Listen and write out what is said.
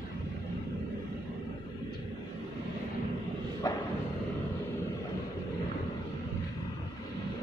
(no speech)